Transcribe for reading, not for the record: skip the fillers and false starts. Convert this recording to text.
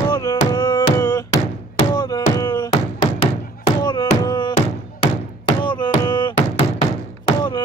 Order! Order! Order! Order! Order!